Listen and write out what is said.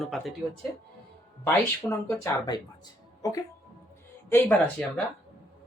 অনুপাত এটি হচ্ছে 22.4/5। ওকে, এইবার আসি আমরা।